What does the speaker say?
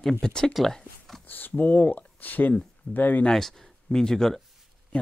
In particular, small chin, very nice. Means you've got,